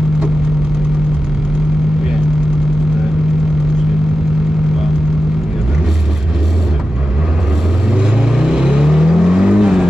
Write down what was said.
5, 4, 3, 2, 1.